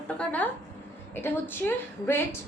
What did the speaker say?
টাকা না। এটা হচ্ছে রেড।